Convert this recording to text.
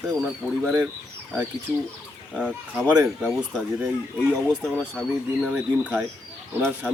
ওনার পরিবারের কিছু খাবারের ব্যবস্থা, যেটা এই অবস্থায় ওনার স্বামী দিন আনে দিন খায়, ওনার স্বামী।